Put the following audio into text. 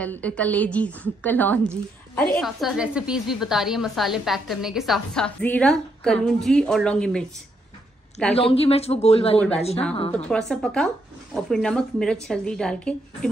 कलेजी, कलौंजी। अरे साथ साथ रेसिपीज भी बता रही है मसाले पैक करने के साथ साथ। जीरा, कलौंजी और लौंगी मिर्च। लौंगी मिर्च वो गोल वाली, हाँ, उनको थोड़ा सा पकाओ और फिर नमक मिर्च हल्दी डाल के।